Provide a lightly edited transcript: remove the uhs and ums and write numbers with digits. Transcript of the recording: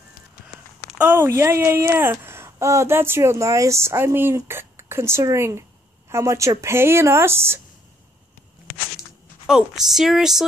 Oh, yeah. That's real nice. I mean, considering how much you're paying us. Oh, seriously?